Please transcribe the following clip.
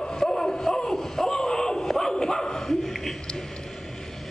Oh, oh, oh, oh, oh, oh.